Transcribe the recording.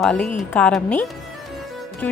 ఈ కారంని.